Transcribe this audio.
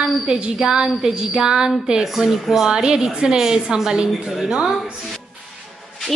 Gigante, gigante, gigante con i cuori, edizione San Valentino.